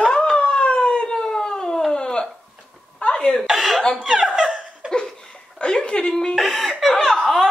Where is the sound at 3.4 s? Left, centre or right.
Centre.